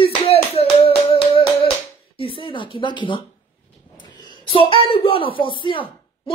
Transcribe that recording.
Disgrace. He say na kina kina. So anywhere una for see am.